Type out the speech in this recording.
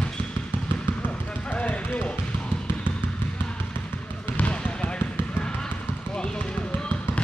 哎，15。